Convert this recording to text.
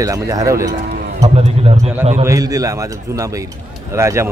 म्हणजे हरवलेला. आपलं देखील हार्दिक स्वागत आहे. त्याला मी बैल दिला, माझा जुना बैल राजा.